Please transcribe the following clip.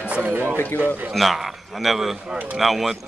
Someone won't pick you up? Nah, I never, not one.